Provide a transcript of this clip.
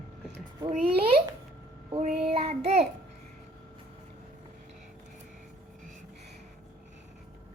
ഉള്ളിൽ ഉള്ളത്.